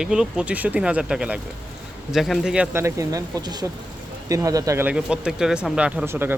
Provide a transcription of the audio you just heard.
এগুলো 2500-3000 টাকা লাগবে। যেখান থেকে আপনারা কিনবেন 2500-3000 টাকা লাগবে। প্রত্যেকটা ড্রেস আমরা 1800 টাকা।